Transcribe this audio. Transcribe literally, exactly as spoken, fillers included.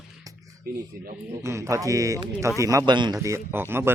ปีนี้สิลบ อืมเท่าที่เท่าที่มาเบิ่งเท่าที่ออกมาเบิ่ง